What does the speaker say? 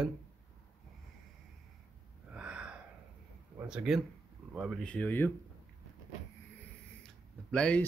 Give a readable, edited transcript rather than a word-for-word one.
Once again, I will show you the place.